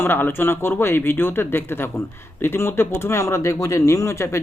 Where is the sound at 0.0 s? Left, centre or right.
Left.